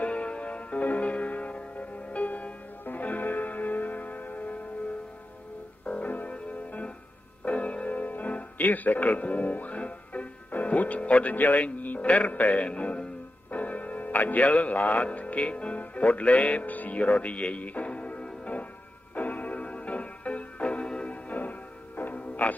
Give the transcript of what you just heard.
I řekl Bůh, buď oddělení terpénů a děl látky podle přírody jejich. A